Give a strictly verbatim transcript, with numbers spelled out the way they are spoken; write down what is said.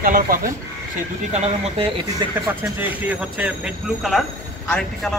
Colour পাবেন। সেই দুটি কালারের মধ্যে এটি দেখতে পাচ্ছেন যে এটি হচ্ছে মেট ব্লু কালার, আরেকটি কালার।